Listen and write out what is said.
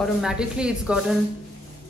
Automatically it's gotten.